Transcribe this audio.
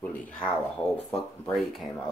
Really how a whole fucking braid came out.